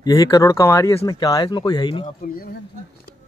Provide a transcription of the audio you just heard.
यही करोड़ कमा रही है, इसमें क्या है, इसमें कोई है ही नहीं।